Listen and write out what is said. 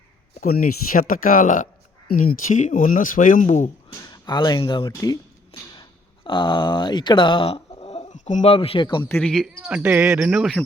కొన్ని శతకాల నుంచి ఉన్న స్వయంభూ ఆలయం కాబట్టి ఇక్కడ కుంభాభిషేకం తిరిగి అంటే రెనోవేషన్.